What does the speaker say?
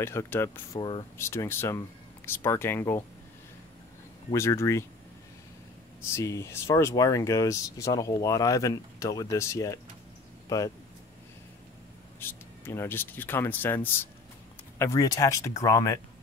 Hooked up for just doing some spark angle wizardry. Let's see, as far as wiring goes, there's not a whole lot. I haven't dealt with this yet, but just, you know, just use common sense. I've reattached the grommet.